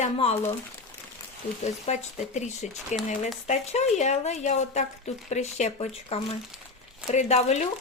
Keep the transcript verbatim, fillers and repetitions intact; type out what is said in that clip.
Мало. Тут ось, бачите, трішечки не вистачає, але я отак тут прищепочками придавлю.